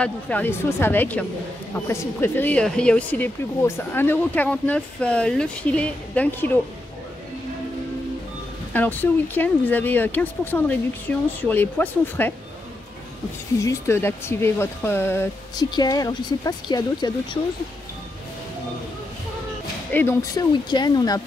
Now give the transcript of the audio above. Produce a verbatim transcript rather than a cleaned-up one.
Ou faire les sauces avec. Après, si vous préférez, il y a aussi les plus grosses. un euro quarante-neuf le filet d'un kilo. Alors ce week-end, vous avez quinze pour cent de réduction sur les poissons frais. Donc, il suffit juste d'activer votre ticket. Alors je ne sais pas ce qu'il y a d'autre, il y a d'autres choses. Et donc ce week-end, on a